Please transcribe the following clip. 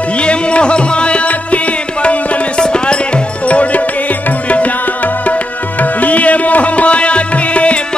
ये मोह माया के बंधन सारे तोड़ के उड़ जा, ये मोह माया के।